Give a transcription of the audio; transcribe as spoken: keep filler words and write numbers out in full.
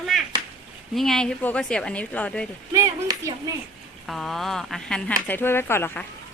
นี่ไงพี่โปก็เสียบอันนี้รอด้วยดิ แม่เพิ่งเสียบแม่ อ๋ออ่ะหั่นหั่นใส่ถ้วยไว้ก่อนเหรอคะ